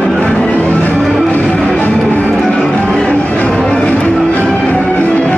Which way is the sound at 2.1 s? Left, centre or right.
Left.